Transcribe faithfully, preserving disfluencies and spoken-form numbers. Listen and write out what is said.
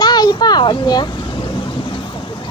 ได้หรือเปล่าอันเนี้ย